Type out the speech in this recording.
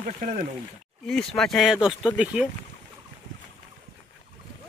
इलिश माछ है दोस्तों, देखिए।